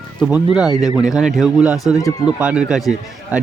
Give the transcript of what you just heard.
তো বন্ধুরা এই দেখুন এখানে ঢেউগুলো আসতে দেখছে পুরো পাড়ের কাছে। আর।